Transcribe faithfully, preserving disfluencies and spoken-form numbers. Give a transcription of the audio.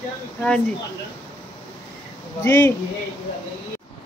हाँ जी जी।